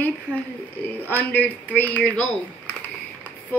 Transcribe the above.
Under 3 years old.